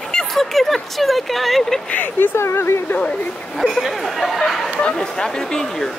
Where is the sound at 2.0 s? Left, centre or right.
Left.